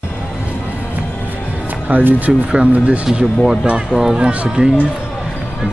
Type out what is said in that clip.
Hi YouTube family, this is your boy Doc R once again.